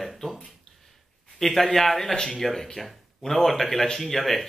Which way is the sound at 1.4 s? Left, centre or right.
Centre.